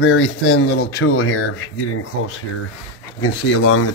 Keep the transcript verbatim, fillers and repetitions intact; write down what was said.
Very thin little tool here. If you get in close here, you can see along the